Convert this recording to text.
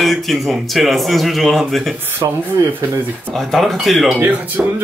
베네딕틴 솜 제일 안 쓰는 술 중 하나인데. 람부의 베네딕트. 아, 다른 칵테일이라고. 얘 같이.